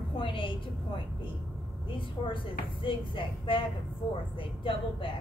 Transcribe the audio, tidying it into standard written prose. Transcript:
Point A to point B. These horses zigzag back and forth. They double back.